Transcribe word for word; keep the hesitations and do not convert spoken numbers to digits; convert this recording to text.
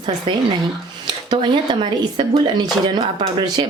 થશે નહીં. તો અહીંયા તમારે ઈસબગુલ અને જીરાનો આ પાવડર છે.